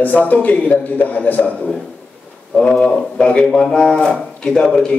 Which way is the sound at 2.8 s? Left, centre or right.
Centre.